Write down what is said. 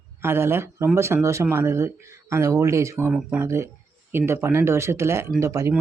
அதால் ரொம்ப சந்தோஷமாக இருந்தது அந்த ஓல்டேஜ் ஹோமுக்கு போனது. இந்த 12 வருஷத்தில், இந்த 13.